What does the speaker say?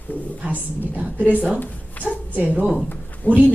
봤습니다. 그래서 첫째로 우리는